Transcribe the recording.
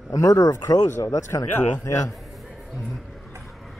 A Murder of Crows, though. That's kind of cool. Yeah. Mm-hmm.